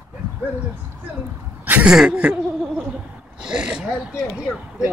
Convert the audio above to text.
It's better than stealing. They just had it there here.